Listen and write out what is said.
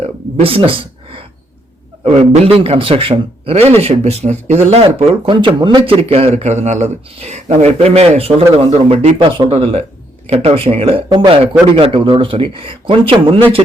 Business, building construction, real estate business இதெல்லாம் இருப்பவர்கள் கொஞ்சம் முன்னெச்சரிக்கையாக இருக்கிறது நல்லது. நம்ம எப்பயுமே சொல்கிறத வந்து ரொம்ப டீப்பாக சொல்கிறதில்ல, கெட்ட விஷயங்களை ரொம்ப கோடி காட்டுவதோடு சரி, கொஞ்சம் முன்னெச்சரிக்கை.